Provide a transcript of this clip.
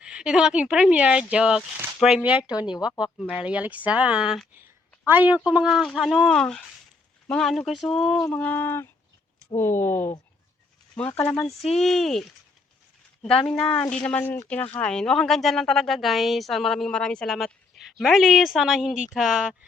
Ito ang aking premiere joke. Premiere to ni Wakwak Merly Alexa. Ay, ko mga ano guys, oh, mga kalamansi. Ang dami na, hindi naman kinakain. Oh, hanggang dyan lang talaga, guys. Maraming maraming salamat. Merly, sana hindi ka